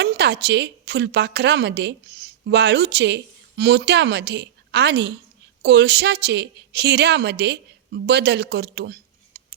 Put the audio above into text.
करवंटाचे फुलपाखरामध्ये, वाळूचे मोत्यामध्ये आणि कोळशाचे हिऱ्यामध्ये बदल करतो.